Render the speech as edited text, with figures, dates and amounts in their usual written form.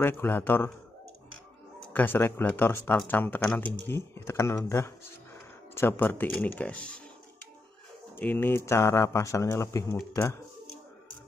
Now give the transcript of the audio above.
Regulator gas regulator Starcam tekanan tinggi, tekanan rendah seperti ini guys. Ini cara pasangnya lebih mudah.